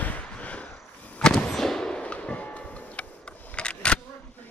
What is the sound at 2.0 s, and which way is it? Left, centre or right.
Music, left.